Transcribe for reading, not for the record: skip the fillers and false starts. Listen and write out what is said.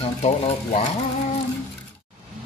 ช้อนโต๊ะแล้วหวาน